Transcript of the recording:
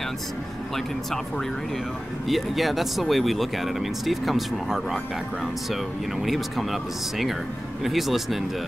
Like in Top 40 radio. Yeah, that's the way we look at it. I mean, Steve comes from a hard rock background, so, you know, when he was coming up as a singer, you know, he's listening to